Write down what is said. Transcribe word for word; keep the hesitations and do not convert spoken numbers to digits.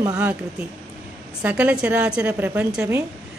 మహాకృతి. సకల చరాచర ప్రపంచమే.